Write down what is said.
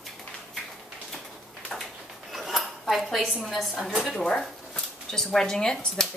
By placing this under the door, just wedging it so that